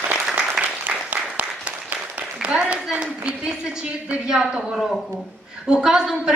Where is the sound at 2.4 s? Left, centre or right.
Right.